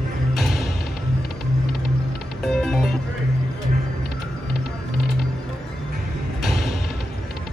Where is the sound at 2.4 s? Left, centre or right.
Centre.